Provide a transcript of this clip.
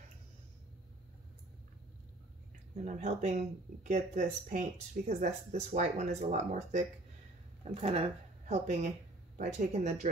And I'm helping get this paint because this white one is a lot more thick. I'm kind of helping by taking the